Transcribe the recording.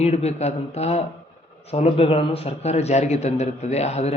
ನೀಡಬೇಕಾದಂತಹ ಸೌಲಭ್ಯಗಳನ್ನು ಸರ್ಕಾರ ಜಾರಿಗೆ ತಂದಿರುತ್ತದೆ. ಆದರೆ.